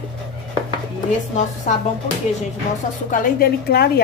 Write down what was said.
Nesse nosso sabão, porque, gente, o nosso açúcar, além dele clarear,